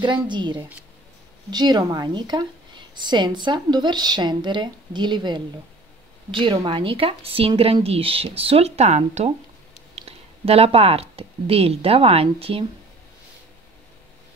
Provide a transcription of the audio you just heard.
Ingrandire giro manica senza dover scendere di livello. Giro manica si ingrandisce soltanto dalla parte del davanti.